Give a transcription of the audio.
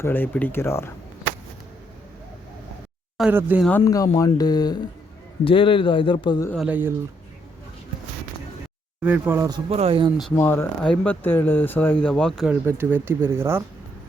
வாக்குகளை பிடிக்கிறார். 2004ஆம் ஆண்டு ஜெயலலிதா எதிர்ப்பு அலையில் வேட்பாளர் சுப்பராயன் சுமார் 57% வாக்குகள் பெற்று வெற்றி பெறுகிறார்.